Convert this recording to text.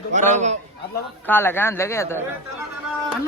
भाऊ, खाला काय आणलं काय आता?